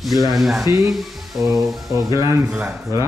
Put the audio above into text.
Glancy o Glans, ¿verdad?